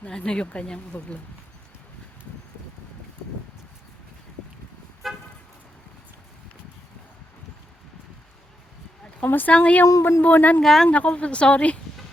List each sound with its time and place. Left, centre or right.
0.0 s speech: centre
5.0 s toot: centre
9.2 s speech: left
9.5 s a woman's voice: left
10.0 s speech: left
10.2 s speech: left
10.6 s speech: centre
10.8 s a woman's voice: left